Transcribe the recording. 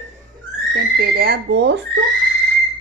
Tempero é a gosto.